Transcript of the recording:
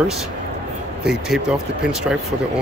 They taped off the pinstripe for the